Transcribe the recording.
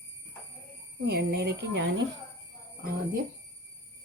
ഈ എണ്ണയിലേക്ക് ഞാൻ ആദ്യം